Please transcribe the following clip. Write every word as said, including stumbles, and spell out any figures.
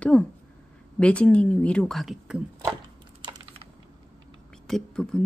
또 매직링이 위로 가게끔 밑에 부분.